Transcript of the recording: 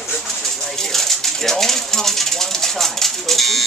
Right here. It only comes one side. So if we